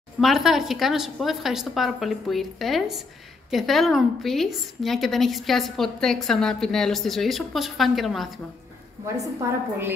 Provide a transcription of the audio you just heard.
Μάρθα, αρχικά να σου πω ευχαριστώ πάρα πολύ που ήρθες και θέλω να μου πεις, μια και δεν έχεις πιάσει ποτέ ξανά πινέλο στη ζωή σου, πώς σου φάνηκε το μάθημα. Μου άρεσε πάρα πολύ.